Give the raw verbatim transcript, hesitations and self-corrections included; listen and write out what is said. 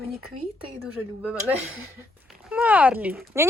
Мені квіти і дуже любить мене. Марлі. Ні.